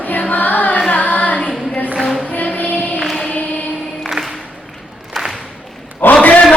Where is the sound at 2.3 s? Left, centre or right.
Left.